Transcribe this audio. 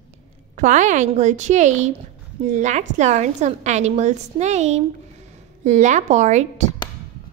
Triangle shape. Let's learn some animals' name. Leopard.